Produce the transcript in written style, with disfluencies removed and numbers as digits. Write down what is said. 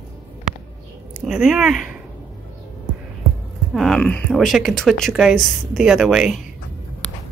There they are. I wish I could twitch you guys the other way.